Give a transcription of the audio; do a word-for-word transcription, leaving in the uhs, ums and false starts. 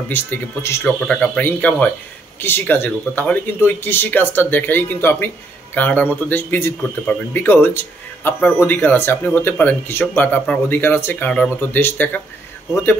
বিশ থেকে পঁচিশ লক্ষ টাকা আপনার ইনকাম হয় কৃষিকাজের উপর, তাহলে কিন্তু ওই কৃষিকাজটা দেখাই কিন্তু আপনি কানাডার মতো দেশ ভিজিট করতে পারবেন। Because আপনার অধিকার আছে, আপনি হতে পারেন কৃষক, বাট আপনার অধিকার আছে কানাডার মতো দেশ দেখা হতে।